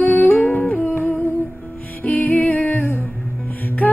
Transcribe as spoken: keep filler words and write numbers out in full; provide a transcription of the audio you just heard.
You.